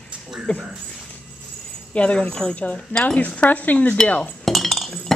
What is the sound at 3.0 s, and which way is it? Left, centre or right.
Cutlery, left.